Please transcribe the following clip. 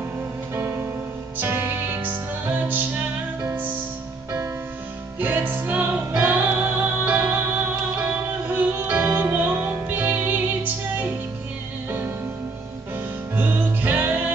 Takes the chance. It's the one who won't be taken, who can.